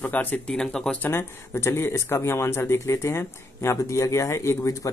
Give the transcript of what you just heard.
प्रकार से 3 अंक का क्वेश्चन है। तो चलिए इसका भी हम आंसर देख लेते हैं। यहाँ पे दिया गया है एक बीज।